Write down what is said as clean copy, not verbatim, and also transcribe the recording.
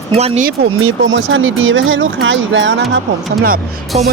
วันนี้ผมมีโปรโมชั่นดีๆไว้ให้ลูกค้าอีกแล้วนะครับผมสำหรับโปรโม